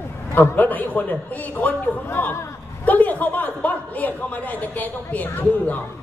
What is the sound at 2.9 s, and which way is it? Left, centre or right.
A man's voice, left.